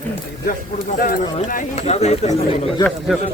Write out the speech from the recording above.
जास्त पुढे जात नाही ना. जास्त जास्त.